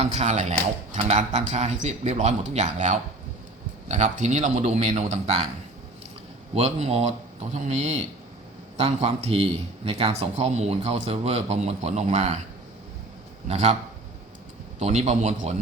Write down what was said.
ตั้งค่าอะไรแล้ว ทางร้านตั้งค่าให้เรียบร้อยหมดทุกอย่างแล้ว นะครับ ทีนี้เรามาดูเมนูต่างๆ Work Mode ตรงช่องนี้ ตั้งความถี่ในการส่งข้อมูลเข้าเซิร์ฟเวอร์ประมวลผลออกมานะครับ ตัวนี้ประมวลผล